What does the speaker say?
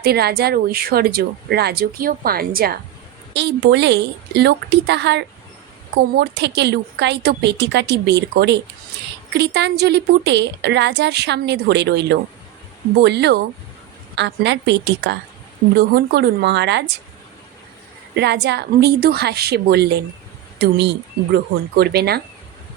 রাজার ঐশ্বর্য, রাজকীয় পাঞ্জা। এই বলে লোকটি তাহার কোমর থেকে লুক্কায়িত পেটিকাটি বের করে কৃতাঞ্জলি পুটে রাজার সামনে ধরে রইল। বলল, আপনার পেটিকা গ্রহণ করুন মহারাজ। রাজা মৃদু হাস্যে বললেন, তুমি গ্রহণ করবে না?